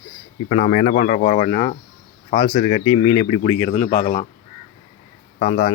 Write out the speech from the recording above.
இப்போ நாம் என்ன பண்ணுற போகிறோம்னா, ஃபால்ஸ் கட்டி மீன் எப்படி பிடிக்கிறதுன்னு பார்க்கலாம். இப்போ அந்த.